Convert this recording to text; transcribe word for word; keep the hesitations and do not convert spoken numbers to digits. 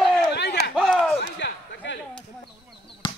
வாங்கிக்க. வாங்கிக்க. தக்காளி.